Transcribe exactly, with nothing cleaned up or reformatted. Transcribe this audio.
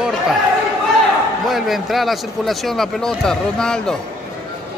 Corta. Vuelve a entrar a la circulación la pelota. Ronaldo.